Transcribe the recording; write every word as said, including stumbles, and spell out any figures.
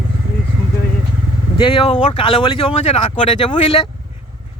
যে ও- ওর কালো বলেছে, ওর মাঝে রাগ করেছে, বুঝলে?